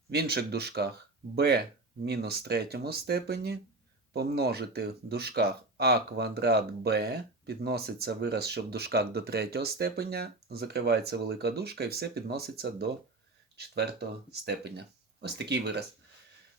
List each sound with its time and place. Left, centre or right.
0.1 s speech: right
14.3 s speech: right